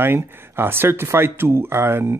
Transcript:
Certified to an